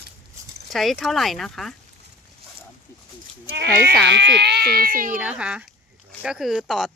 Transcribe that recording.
ใช้เท่าไหร่นะคะ ใช้ 30 ซีซีนะคะ ก็คือต่อ